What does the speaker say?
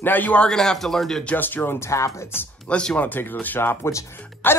Now you are gonna have to learn to adjust your own tappets, unless you wanna take it to the shop, which I